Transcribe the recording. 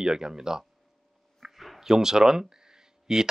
이야기합니다. 용서란 이.